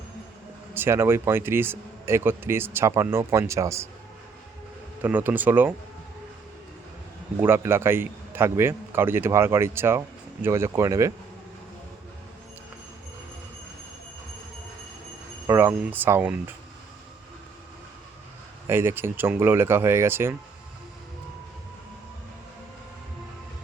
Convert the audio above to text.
9635315650। তো নতুন 16 গুড়াপ এলাকায় থাকবে। কারো যদি ভাড়া করার ইচ্ছা যোগাযোগ করে নেবে। রং সাউন্ড, এই দেখছেন চোঙগুলোও লেখা হয়ে গেছে।